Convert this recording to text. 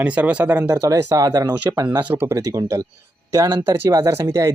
आणि सर्वसाधारण दर चालू आहे 6,950 रुपये प्रति क्विंटल. त्यानंतरची बाजार समिती आहे.